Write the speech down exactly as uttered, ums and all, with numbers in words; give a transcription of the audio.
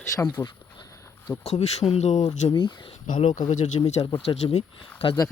শ্যামপুর। তো খুবই সুন্দর জমি, ভালো কাগজের জমি, চার পাঁচ চার জমি, খাজনা।